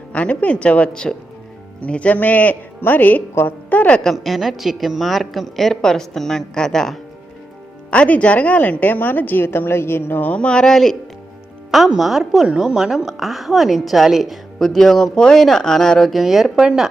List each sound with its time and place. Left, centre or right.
0.1 s a woman's voice: centre
4.0 s a woman's voice: centre
7.9 s a woman's voice: centre